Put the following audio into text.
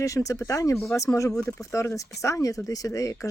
Вирішимо це питання, бо у вас може бути повторне списання туди-сюди. Я кажу,